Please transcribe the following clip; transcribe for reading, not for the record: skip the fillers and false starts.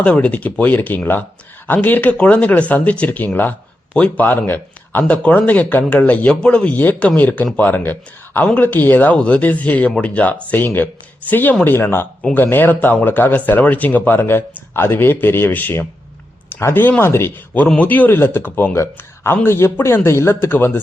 விடுதிக்கு போயிருக்கீங்களா? அங்க இருக்க குழந்தைகளை சந்திச்சிருக்கீங்களா? போய் பாருங்க. அந்த குழந்தைங்க கண்கள்ல எவ்வளவு ஏக்கம் இருக்குன்னு பாருங்க. அவங்களுக்கு ஏதாவது உதவி செய்ய முடிஞ்சா செய்யுங்க. செய்ய முடியலன்னா உங்க நேரத்தை அவங்களுக்காக செலவழிச்சிங்க பாருங்க, அதுவே பெரிய விஷயம். அதே மாதிரி ஒரு முதியோர் இல்லத்துக்கு போங்க. அவங்க எப்படி அந்த இல்லத்துக்கு வந்து